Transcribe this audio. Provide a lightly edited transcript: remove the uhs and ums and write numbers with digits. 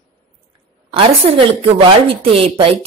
அரசர்களுக்கு வாழ்வித்தையை பயிற்று.